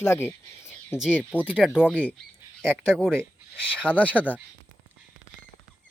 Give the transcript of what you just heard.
লাগে যে প্রতিটা ডগে একটা করে সাদা সাদা।